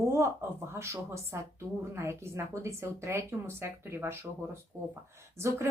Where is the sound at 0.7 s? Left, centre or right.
Right.